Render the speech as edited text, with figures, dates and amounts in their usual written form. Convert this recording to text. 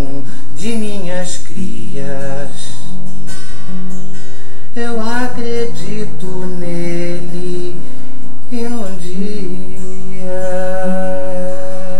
De minhas crias. Eu acredito nele e num dia.